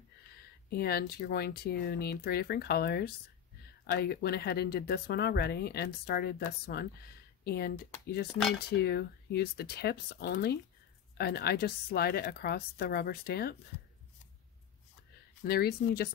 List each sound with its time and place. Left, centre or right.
0.7 s speech: left
15.4 s speech: left